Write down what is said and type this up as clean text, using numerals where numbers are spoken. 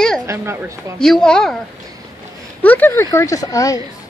I'm not responsible. You are. Look at her gorgeous eyes.